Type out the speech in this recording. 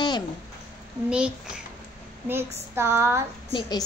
Name? Nick. Nick start. Nick is.